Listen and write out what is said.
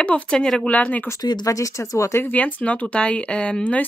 Bo w cenie regularnej kosztuje 20 zł, więc no tutaj no jest